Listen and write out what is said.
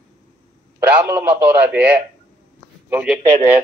బ్రాహ్మణుల మతం అది నువ్వు చెప్పేది.